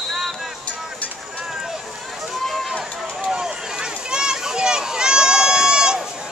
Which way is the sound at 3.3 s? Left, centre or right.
Centre.